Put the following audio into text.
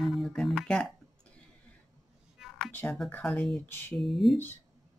And you're going to get whichever colour you choose.